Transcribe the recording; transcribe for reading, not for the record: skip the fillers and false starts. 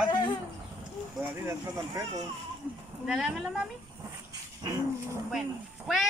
Dale, dámelo, mami. Bueno.